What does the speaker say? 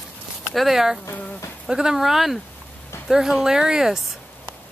There they are. Look at them run. They're hilarious.